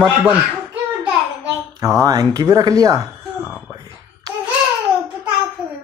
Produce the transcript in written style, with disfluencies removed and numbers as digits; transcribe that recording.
मत बन। हाँ, एंकी भी रख लिया। हाँ भाई।